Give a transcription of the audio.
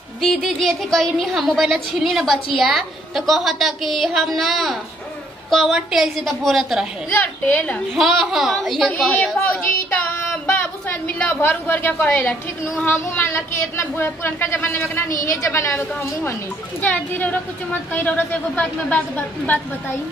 दीदी जी अथी कही हम मोबाइल छीनी ना बचिया तो कहता कि हम ना कवन टेल से तो बोलत रहे। लटेल। हाँ, ये ये कहलस। भौजी त बाबू से आदमी लभर उभर के कहेला, ठीक नु? हमू मानला कि इतना बुढ़ा पुरनका जमाना में ना नहीं, ये जमाना में हमू हनी। जा दी रौरा कुछ मत कही, रौरा से एगो बात में बात बताई।